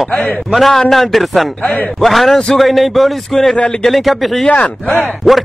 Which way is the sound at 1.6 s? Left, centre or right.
Left.